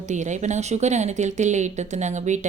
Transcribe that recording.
ತೀರ. ಇಪ್ಪ ನಂಗೆ ಶುಗರ್ ಅಂಗನೆ ತೆಲ್ ತೆಲ್ಲೆ ಇಟ್ಟು ನಂಗೆ ಬೀಟ್.